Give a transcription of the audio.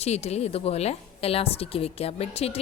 ഷീറ്റിൽ ഇതുപോലെ എലാസ്റ്റിക് വെക്കുക. ബെഡ്ഷീറ്റിൽ.